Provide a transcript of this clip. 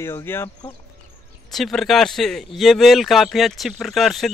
होगी आपको। अच्छी प्रकार से ये बेल काफ़ी अच्छी प्रकार से।